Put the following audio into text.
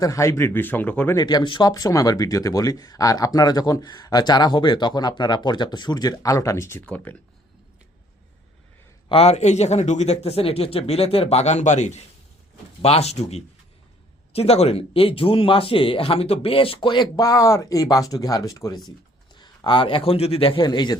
Hybrid বীজ সংগ্রহ করবেন। এটি আমি সব সময় আমার ভিডিওতে বলি। আর আপনারা যখন চারা হবে তখন আপনারা পর্যাপ্ত সূর্যের আলোটা নিশ্চিত করবেন। আর এই যে এখানে ডুগি দেখতেছেন, এটি হচ্ছে বিলেতের বাগান বাড়ির বাঁশ ডুগি। চিন্তা করেন, এই জুন মাসে আমি তো বেশ কয়েকবার এই বাঁশ ডুগি হারভেস্ট করেছি। আর এখন যদি দেখেন, এই যে।